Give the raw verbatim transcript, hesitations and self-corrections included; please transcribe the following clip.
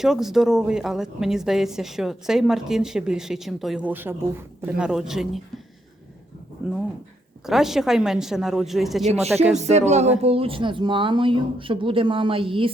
Здоровий, але мені здається, що цей Мартін ще більший, ніж той Гоша був при народженні. Ну, краще хай менше народжується, чим отаке Якщо все здорове. Благополучно з мамою, що буде мама їсти.